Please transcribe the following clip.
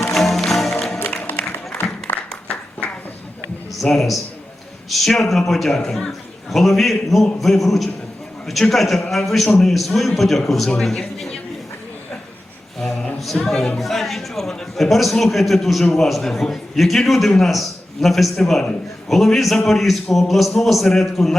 Зараз. Ще одна подяка. Голові, ну, ви вручите. Чекайте, а ви що, не свою подяку взяли? А, все правильно. Тепер слухайте дуже уважно. Які люди в нас на фестивалі? Голові Запорізького обласного осередку.